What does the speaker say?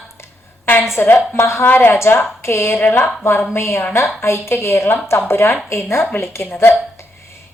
Answer Maharaja Kerala വർമ്മയാണ് ഐക്യ കേരളം തമ്പുരാൻ എന്ന് വിളിക്കുന്നത്.